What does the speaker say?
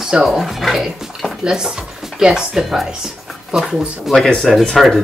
So, okay, let's guess the price for Fusa. Like I said, it's hard to